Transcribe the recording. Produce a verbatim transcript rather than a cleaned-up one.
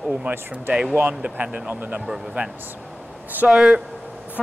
almost from day one, dependent on the number of events. So from